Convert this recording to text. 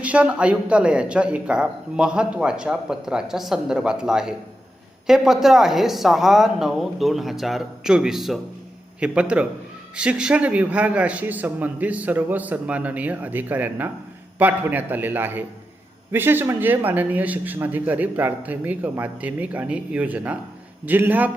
शिक्षण आयुक्तालयाच्या एका महत्त्वाच्या पत्राच्या संदर्भातलं आहे. हे पत्र आहे 6/9/2024. हे पत्र शिक्षण विभागाशी संबंधित सर्व सन्माननीय अधिकाऱ्यांना पाठवण्यात आलेलं आहे. विशेष म्हणजे माननीय शिक्षणाधिकारी, प्राथमिक, माध्यमिक आणि योजना, जिल्हा.